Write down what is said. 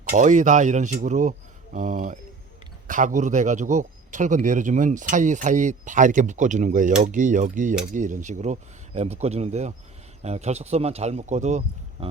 거의 다 이런 식으로 각으로 돼 가지고 철근 내려주면 사이사이 다 이렇게 묶어주는 거예요. 여기 여기 여기 이런 식으로 묶어주는데요. 결속선만 잘 묶어도.